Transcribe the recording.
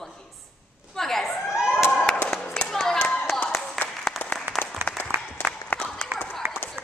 Flunkies. Come on, guys. Let's give them all a round of applause. Come on, they work hard. They deserve